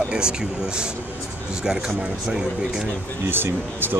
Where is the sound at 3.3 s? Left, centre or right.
Right.